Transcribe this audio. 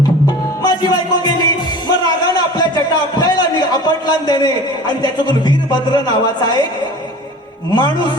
माझी बायको गेली. मग रागानं आपल्या जटा आपटायला आपटला त्याने आणि त्याच्यातून वीरभद्र नावाचा एक माणूस.